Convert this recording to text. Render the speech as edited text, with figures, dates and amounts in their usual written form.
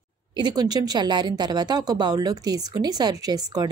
ఇది కొంచెం చల్లారిన తర్వాత ఒక బౌల్లోకి తీసుకుని సర్వ్ చేసుకోవడం.